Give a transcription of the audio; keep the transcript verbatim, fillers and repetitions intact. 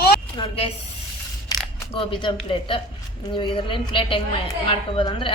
ನೋಡಿ ಗೈಸ್, ಗೋಬಿದು ಒಂದು ಪ್ಲೇಟ್. ನೀವು ಇದ್ರಲ್ಲಿ ಪ್ಲೇಟ್ ಹೆಂಗೆ ಮಾಡ್ಕೋಬೋದು ಅಂದರೆ.